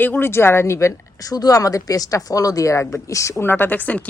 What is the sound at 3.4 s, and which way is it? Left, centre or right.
Speech, left.